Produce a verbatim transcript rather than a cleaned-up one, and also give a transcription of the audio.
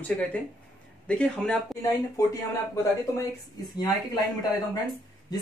पूछे गए थे। देखिए हमने आपको नाइन फोर्टी हमने आपको बता दिया, तो मैं एक इस यहाँ एक लाइन मिटा देता हूँ फ्रेंड्स।